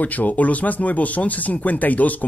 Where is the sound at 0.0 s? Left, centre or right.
Left.